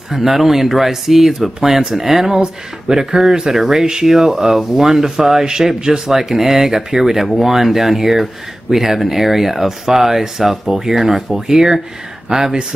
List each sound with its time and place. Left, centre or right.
0.1 s speech: centre